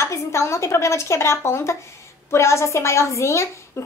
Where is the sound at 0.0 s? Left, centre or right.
Left.